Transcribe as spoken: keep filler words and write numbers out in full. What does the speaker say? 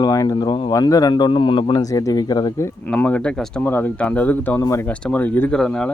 வாங்கிட்டு வந்துடுவோம். வந்து ரெண்டு ஒன்று முன்ன பின்ன சேர்த்து விற்கிறதுக்கு நம்மக்கிட்ட கஸ்டமர் அதுக்கு அந்த இதுக்கு தகுந்த மாதிரி கஸ்டமர் இருக்கிறதுனால.